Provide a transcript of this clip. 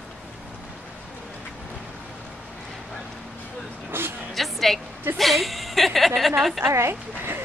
Just steak. Just steak? Nothing else? All right.